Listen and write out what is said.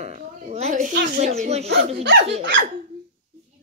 Let's see which one should we do.